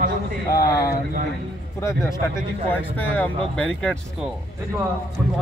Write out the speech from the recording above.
पूरा strategic points पे हम लोग बैरिकेड्स को।